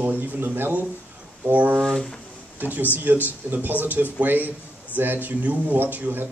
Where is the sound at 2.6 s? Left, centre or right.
Right.